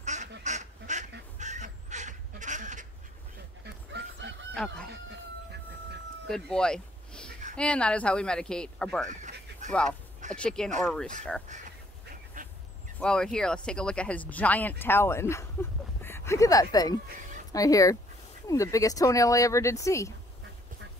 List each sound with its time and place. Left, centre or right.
0.0 s duck: right
1.4 s crow: right
3.6 s dog: right
6.2 s a sound: centre
7.5 s speech: centre
9.5 s a sound: right
10.3 s speech: centre
11.4 s goose: right
12.4 s duck: right
13.0 s speech: centre